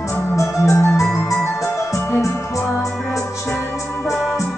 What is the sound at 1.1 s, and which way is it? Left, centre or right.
Music, left.